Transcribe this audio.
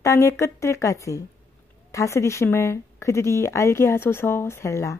땅의 끝들까지 다스리심을 그들이 알게 하소서. 셀라.